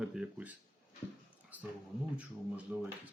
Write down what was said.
Якусь стару онучу, можливо, якісь.